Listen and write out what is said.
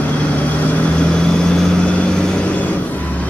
(no speech)